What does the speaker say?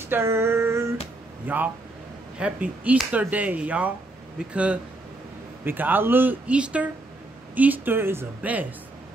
Easter, y'all. Happy Easter Day, y'all. Because I love Easter. Easter is the best.